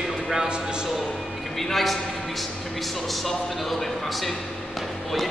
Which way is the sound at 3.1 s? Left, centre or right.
Centre.